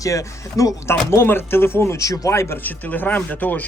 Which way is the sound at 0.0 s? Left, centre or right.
Left.